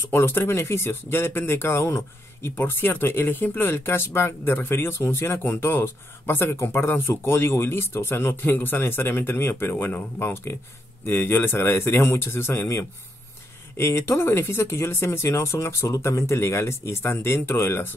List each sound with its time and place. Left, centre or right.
0.1 s speech: left